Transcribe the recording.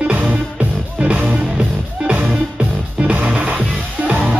(no speech)